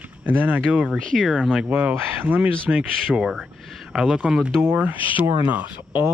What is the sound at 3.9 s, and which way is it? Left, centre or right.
Speech, centre.